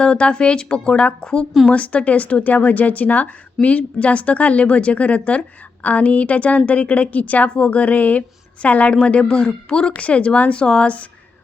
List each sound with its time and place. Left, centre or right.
0.0 s speech: centre